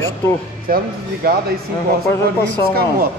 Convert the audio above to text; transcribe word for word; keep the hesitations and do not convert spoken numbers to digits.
Estou. Se ela não desligada aí cinco horas, você Aí o rapaz vai passar pode vir buscar a uma moto.